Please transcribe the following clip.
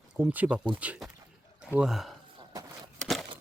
곰치 봐, 곰치. 와.